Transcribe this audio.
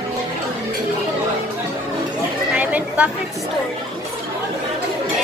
I'm at Buffett Stories.